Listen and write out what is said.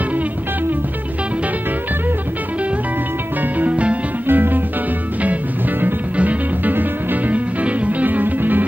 (no speech)